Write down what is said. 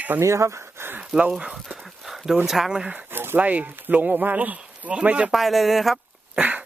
ตอนนี้นะครับ เรา โดนช้างนะไล่หลงออกมานะไม่จะไปเลยนะครับ